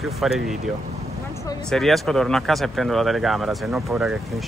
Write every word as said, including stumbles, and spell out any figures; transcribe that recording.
Più fare video. Se riesco torno a casa e prendo la telecamera, se no ho paura che finisce.